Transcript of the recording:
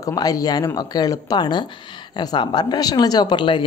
അരിയാനും ഒക്കെ എളുപ്പമാണ്. സാമ്പാറിന്റെ കഷ്ണങ്ങൾ ചോപ്പറിൽ.